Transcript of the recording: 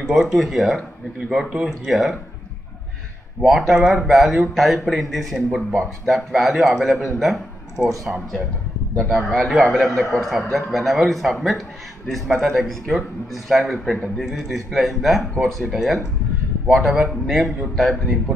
Go to here, it will go to here. Whatever value typed in this input box, that value available in the course object. That value available in the course object. Whenever you submit, this method execute, this line will print. This is displaying the course detail. Whatever name you typed in input.